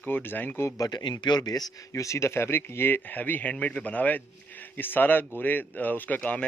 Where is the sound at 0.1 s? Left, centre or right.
Left.